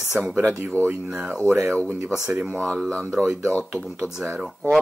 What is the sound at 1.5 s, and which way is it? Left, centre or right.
Speech, right.